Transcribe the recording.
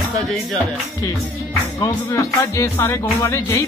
यही जा रहा है। ठीक है, गाँव की व्यवस्था ये सारे गाँव वाले यही।